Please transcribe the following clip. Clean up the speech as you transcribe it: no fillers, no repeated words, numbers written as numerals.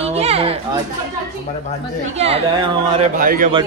आज हमारे भांजे आज आए हमारे भाई के।